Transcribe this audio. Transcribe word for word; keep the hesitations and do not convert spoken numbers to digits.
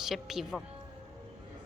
Piwo.